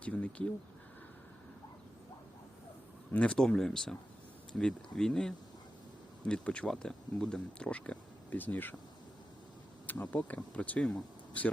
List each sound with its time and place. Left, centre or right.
0.0 s speech: centre
3.1 s speech: centre
9.8 s speech: left